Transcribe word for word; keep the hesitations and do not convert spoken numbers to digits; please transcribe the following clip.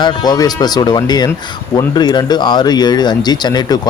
கோவை எக்ஸ்பிரஸோட வண்டி எண் ஒன்று இரண்டு ஆறு ஏழு அஞ்சு, சென்னை டு.